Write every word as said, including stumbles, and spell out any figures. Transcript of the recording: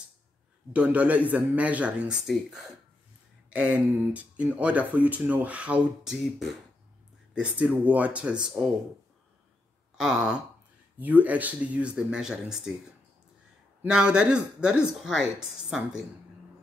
Dondolo is a measuring stick. And in order for you to know how deep the still waters all are, you actually use the measuring stick. Now that is that is quite something.